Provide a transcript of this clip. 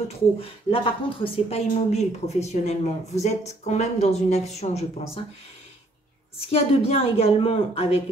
Trop. Là, par contre, c'est pas immobile professionnellement. Vous êtes quand même dans une action, je pense, hein. Ce qu'il y a de bien également avec